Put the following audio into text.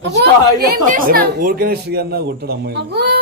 ఏం చేసినా? ఊరికనే శ్రీ అన్న కొట్టాడు అమ్మాయి. అబ్బో.